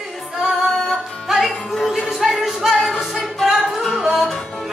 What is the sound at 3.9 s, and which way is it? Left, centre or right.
Music, centre.